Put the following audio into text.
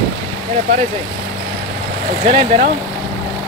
¿Qué les parece? Excelente, ¿no?